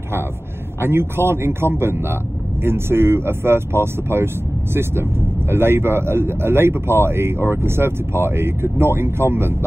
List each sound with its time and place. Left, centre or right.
0.7 s speech: right
5.5 s speech: right